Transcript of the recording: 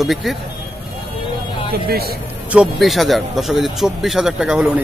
বিক্রির 24,000। দর্শক, এই যে 24,000 টাকা হলে উনি।